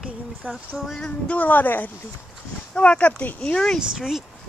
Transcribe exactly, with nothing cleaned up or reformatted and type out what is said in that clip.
And stuff, so I do a lot of editing. I walk up to Erie Street.